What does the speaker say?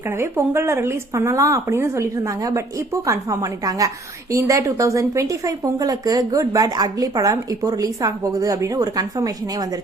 ஏற்கனவே பொங்கல்ல ரிலீஸ் பண்ணலாம் அப்படின்னு சொல்லிட்டு இருந்தாங்க. பட் இப்போ கன்ஃபார்ம் பண்ணிட்டாங்க. இந்த 2025 பொங்கலுக்கு good bad ugly படம் இப்போ ரிலீஸ் ஆக போகுது அப்படின்னு ஒரு கன்ஃபர்மேஷனே வந்துருச்சு.